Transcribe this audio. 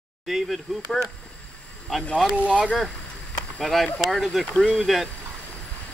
David Hooper. I'm not a logger, but I'm part of the crew that